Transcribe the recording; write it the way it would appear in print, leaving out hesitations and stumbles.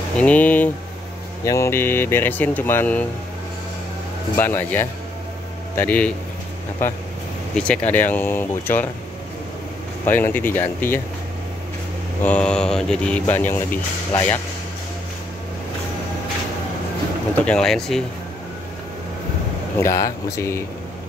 Ini yang diberesin cuman ban aja. Tadi dicek ada yang bocor, paling nanti diganti ya. Jadi ban yang lebih layak. Untuk yang lain sih enggak, masih.